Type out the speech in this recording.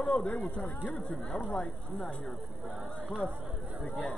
No, they were trying to give it to me. I was like, I'm not here for class. Plus the gas.